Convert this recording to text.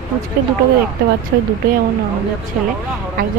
পুচকে দুটোকে দেখতে পাচ্ছ, ওই দুটোই আমার ননদের ছেলে। একজন।